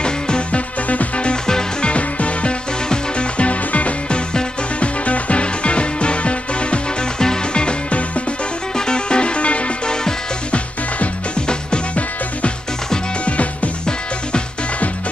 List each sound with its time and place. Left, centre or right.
0.0 s music: left
0.8 s music: left
11.4 s music: left